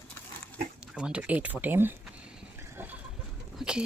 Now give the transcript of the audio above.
I want to eat for them. Okay.